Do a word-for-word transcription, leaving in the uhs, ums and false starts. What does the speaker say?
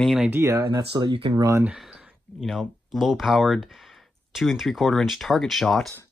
Main idea, and that's so that you can run, you know, low powered two and three quarter inch target shot.